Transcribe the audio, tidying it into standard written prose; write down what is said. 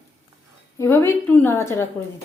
এভাবে একটু নাড়াচাড়া করে দিতে।